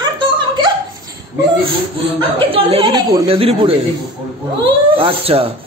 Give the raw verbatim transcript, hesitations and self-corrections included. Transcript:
তো আমাকে মেদিনীপুর, মেদিনীপুরে। আচ্ছা।